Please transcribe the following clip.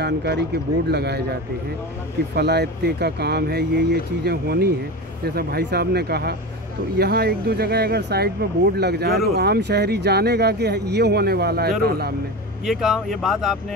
जानकारी के बोर्ड लगाए जाते हैं कि फला इतने का काम है, ये चीज़ें होनी है, जैसा भाई साहब ने कहा, तो यहाँ एक दो जगह अगर साइड पे बोर्ड लग जाए तो आम शहरी जानेगा कि ये होने वाला है तालाब में। ये काम, ये बात आपने।